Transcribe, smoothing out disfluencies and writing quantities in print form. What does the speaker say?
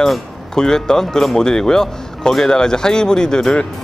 보유했던 그런 모델이고요. 거기에다가 이제 하이브리드를